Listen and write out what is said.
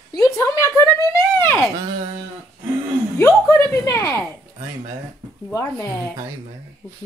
You told me I couldn't be mad. You couldn't be mad. I ain't mad. You are mad. I ain't mad.